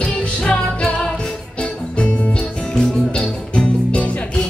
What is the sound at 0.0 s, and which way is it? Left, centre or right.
Music, left.